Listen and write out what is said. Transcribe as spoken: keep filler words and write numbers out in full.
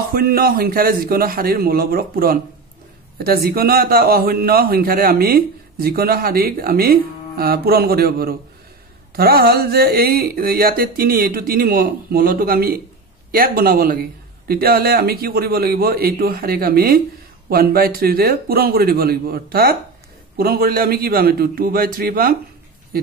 শূন্য সংখ্যাৰে যিকোনো শাৰীৰ মৌলবোৰক পূৰণ। এটা যিকোনো এটা অশূন্য সংখ্যাৰে আমি যিকোনো শাৰীক আমি পূৰণ কৰিব পাৰোঁ। ধৰা হ'ল যে এই ইয়াতে তিনি, এইটো তিনি মৌলটোক আমি এক বনাব লাগে। তেতিয়াহ'লে আমি কি কৰিব লাগিব? এইটো শাৰীক আমি ওৱান বাই থ্ৰীৰে পূৰণ কৰি দিব লাগিব। অৰ্থাৎ পূৰণ কৰিলে আমি কি পাম? এইটো টু বাই থ্ৰী পাম।